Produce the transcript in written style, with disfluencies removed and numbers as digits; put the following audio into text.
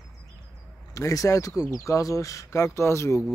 И сега тук го казваш, както аз ви го